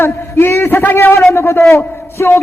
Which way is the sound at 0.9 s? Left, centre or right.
Left.